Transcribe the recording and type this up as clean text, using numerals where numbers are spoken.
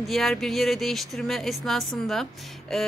Diğer bir yere değiştirme esnasında.